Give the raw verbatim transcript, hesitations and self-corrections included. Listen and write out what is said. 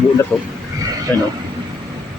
Na to. Ano?